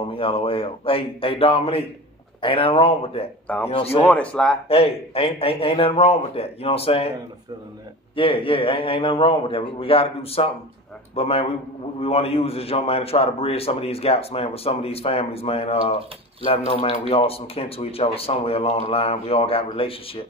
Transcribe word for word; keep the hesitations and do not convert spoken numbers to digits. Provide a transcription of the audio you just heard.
Me, L O L. Hey, hey, Dominique, ain't nothing wrong with that. You know what I'm saying? You on it, Sly. Hey, ain't, ain't, ain't nothing wrong with that. You know what I'm saying? I'm feeling that. Yeah, yeah, ain't, ain't nothing wrong with that. We, we got to do something. But, man, we, we want to use this jump, man, to try to bridge some of these gaps, man, with some of these families, man. Uh, let them know, man, we all some kin to each other somewhere along the line. We all got relationships.